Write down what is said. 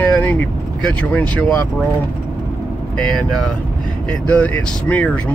And then you cut your windshield wiper on, and it smears.